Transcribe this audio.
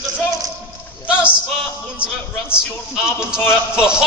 Das war unsere Ration Abenteuer für heute.